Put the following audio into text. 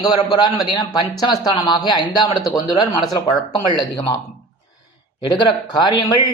எங்கே வரப்போறாருன்னு பார்த்தீங்கன்னா பஞ்சமஸ்தானமாக 5ஆம் இடத்துக்கு வந்துள்ளார். மனசுல குழப்பங்கள் அதிகமாகும். எடுக்கிற காரியங்கள்